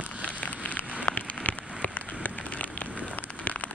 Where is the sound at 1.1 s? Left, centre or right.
Left.